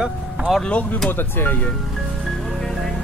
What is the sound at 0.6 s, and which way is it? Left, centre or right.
Speech, left.